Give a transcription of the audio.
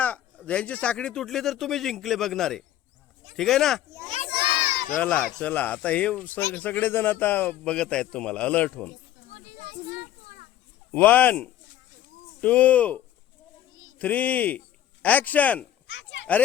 ज्यांची साखळी तुटली तर तुम्ही जिंकले बघणारे, ठीक आहे ना? चला चला, आता हे सगळेजण आता बघत आहेत तुम्हाला अलर्ट होऊन. 1, 2, 3, ॲक्शन. अरे.